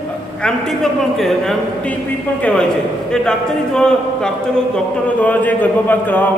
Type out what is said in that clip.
MTP પણ કહેવાય છે. એ ડૉક્ટરો દ્વારા જે ગર્ભપાત કરાવવામાં.